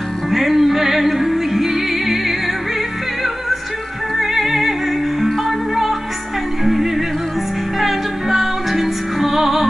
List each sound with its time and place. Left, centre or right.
0.3 s music: centre
4.2 s music: centre
6.6 s music: centre